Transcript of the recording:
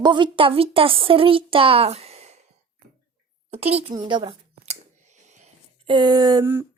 Bowita, Wita, Srita. Kliknij, dobra.